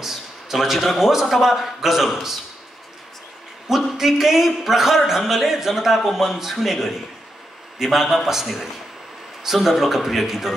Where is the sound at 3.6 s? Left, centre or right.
Centre.